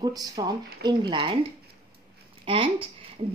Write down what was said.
Goods from England, and